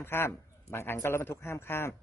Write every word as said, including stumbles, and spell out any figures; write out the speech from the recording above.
ข้าม บางอันก็รถบรรทุกห้ามข้าม